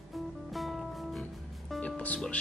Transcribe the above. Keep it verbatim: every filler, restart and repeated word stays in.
うん、やっぱ素晴らしい。